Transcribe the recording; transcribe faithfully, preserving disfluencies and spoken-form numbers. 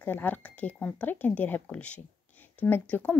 العرق كيكون طري كنديرها بكل شيء. كما قلت لكم.